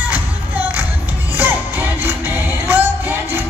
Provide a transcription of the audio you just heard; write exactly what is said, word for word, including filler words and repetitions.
Candy man, candy.